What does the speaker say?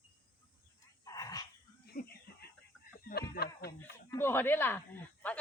บ่ได้ล่ะ